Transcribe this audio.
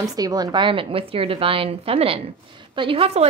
stable environment with your divine feminine. But you have to let